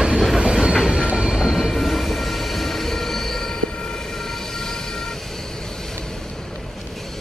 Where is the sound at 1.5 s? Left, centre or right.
Centre.